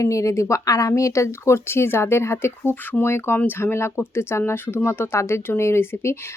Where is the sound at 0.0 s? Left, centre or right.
Left.